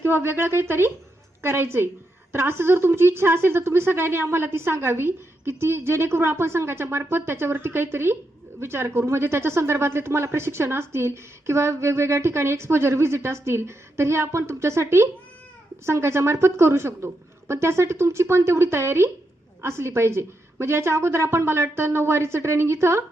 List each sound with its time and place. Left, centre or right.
0.0 s speech: right